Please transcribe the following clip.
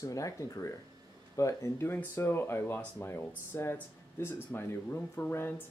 To an acting career. But in doing so, I lost my old set. This is my new room for rent.